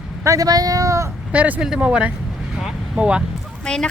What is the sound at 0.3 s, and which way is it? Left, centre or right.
Speech, right.